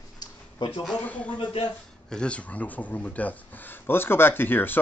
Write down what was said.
It's a wonderful room of death. It is a wonderful room of death. But let's go back to here.